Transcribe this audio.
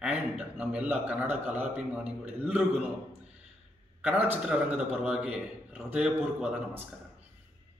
And ನಮ್ಮೆಲ್ಲ ಕನ್ನಡ ಕಲಾಭಿಮಾನಿಗಳು ಎಲ್ರಿಗೂ ಕನ್ನಡ ಚಿತ್ರರಂಗದ ಪರವಾಗಿ ಹೃದಯಪೂರ್ವಕವಾದ ನಮಸ್ಕಾರ.